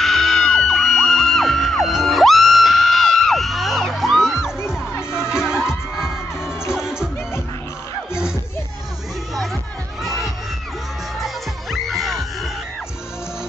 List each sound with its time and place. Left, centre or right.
0.0 s music: centre
4.9 s music: left
5.3 s music: centre
8.1 s music: centre
9.3 s music: centre
10.0 s crowd: centre
11.1 s music: centre